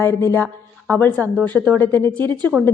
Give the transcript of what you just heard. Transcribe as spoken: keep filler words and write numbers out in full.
ായിരുന്നില്ല. അവൾ സന്തോഷത്തോടെ തന്നെ ചിരിച്ചുകൊണ്ട്.